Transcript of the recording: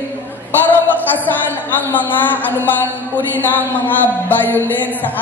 Para wakasan ang mga anuman uri ng mga violence sa